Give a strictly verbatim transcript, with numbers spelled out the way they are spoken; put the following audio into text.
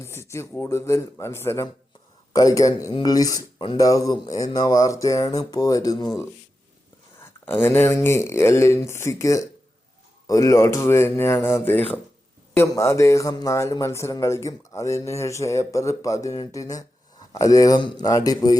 അനുസരിച്ച് കൂടുതൽ മത്സരം കളിക്കാൻ ഇംഗ്ലീഷ് ഉണ്ടാകും എന്ന വാർത്തയാണ് ഇപ്പോൾ വരുന്നത്. അങ്ങനെയാണെങ്കിൽ എൽ എൻ സിക്ക് ഒരു ലോട്ടറി തന്നെയാണ് അദ്ദേഹം. അദ്ദേഹം നാല് മത്സരം കളിക്കും. അതിനുശേഷം ഏപ്രിൽ പതിനെട്ടിന് അദ്ദേഹം നാട്ടിൽ പോയി.